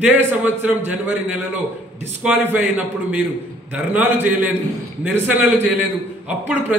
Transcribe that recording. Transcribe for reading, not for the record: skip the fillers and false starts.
ఇదే సంవత్సరం జనవరి నెలలో డిస్క్వాలిఫై అయినప్పుడు మీరు ధర్నాలు చేయలేదు, నిరసనలు చేయలేదు. అప్పుడు.